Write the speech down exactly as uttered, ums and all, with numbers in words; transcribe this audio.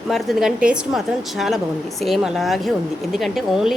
మారుతుంది కానీ టేస్ట్ మాత్రం చాలా బాగుంది, సేమ్ అలాగే ఉంది. ఎందుకంటే ఓన్లీ.